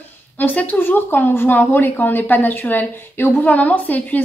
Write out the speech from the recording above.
On sait toujours quand on joue un rôle et quand on n'est pas naturel. Et au bout d'un moment, c'est épuisant.